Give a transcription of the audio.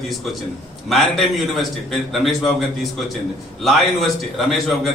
తీసుకొచ్చింది. Maritime university Ramesh Babu గారు తీసుకొచ్చింది. లా యూనివర్సిటీ రమేష్ బాబు గారు.